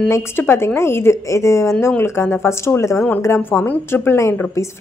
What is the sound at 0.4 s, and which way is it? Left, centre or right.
A woman's voice, left.